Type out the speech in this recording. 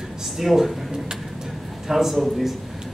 Still tons of these.